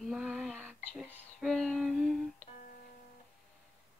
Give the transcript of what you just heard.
My actress friend.